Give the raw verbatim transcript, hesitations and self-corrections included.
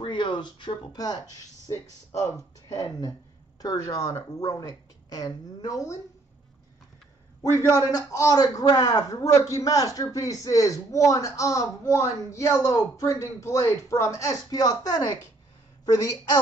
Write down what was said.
Trios triple patch, six of ten. Turgeon, Roenick, and Nolan. We've got an autographed rookie masterpieces, one of one yellow printing plate from S P Authentic for the